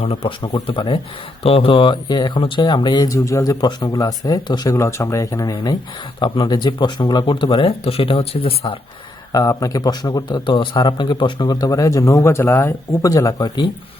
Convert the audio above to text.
ধরনের প্রশ্ন করতে পারে। তো তো এখন হচ্ছে আমরা এই ইউজুয়াল যে প্রশ্নগুলো আছে তো সেগুলো হচ্ছে আমরা এখানে নিয়ে নেই। তো আপনাদের যে প্রশ্নগুলো করতে পারে তো সেটা হচ্ছে যে স্যার আপনাকে প্রশ্ন করতে, তো স্যার আপনাকে প্রশ্ন করতে পারে যে নওগাঁ জেলায় উপজেলা কয়টি?